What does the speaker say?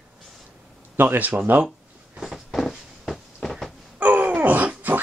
Not this one though. Oh, fuck.